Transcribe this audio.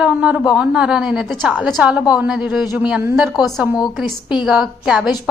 ఎలా ఉన్నారు? బాగున్నారా? నేనైతే చాలా చాలా బాగున్నాను. ఈరోజు మీ అందరి కోసము క్రిస్పీగా క్యాబేజ్.